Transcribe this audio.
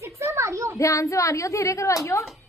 Sixer Mario. ध्यान से Mario, धीरे करवाइयो।